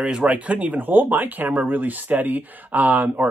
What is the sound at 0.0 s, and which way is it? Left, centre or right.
Speech, right.